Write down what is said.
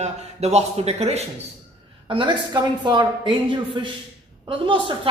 the Vastu decorations. And the next coming for angelfish, one of the most